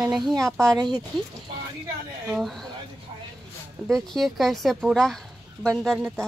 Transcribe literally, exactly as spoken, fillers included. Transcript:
नहीं आ पा रही थी। और देखिए कैसे पूरा बंदर ने।